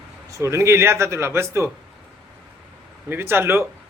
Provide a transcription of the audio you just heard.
सोडून गेली आता तुला, बस तू, मी बी चाललो.